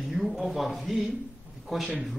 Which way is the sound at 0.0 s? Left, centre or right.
Centre.